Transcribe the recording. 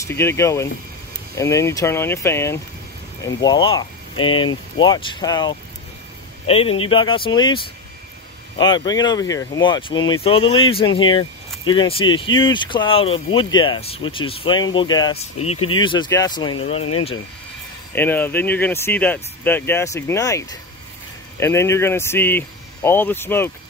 To get it going, and then you turn on your fan, and voila. And watch how, Aiden, you about got some leaves? All right, bring it over here and watch. When we throw the leaves in here, you're gonna see a huge cloud of wood gas, which is flammable gas that you could use as gasoline to run an engine. And then you're gonna see that gas ignite, and then you're gonna see all the smoke.